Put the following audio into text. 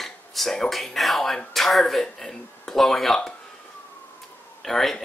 saying, okay, now I'm tired of it, and blowing up. All right?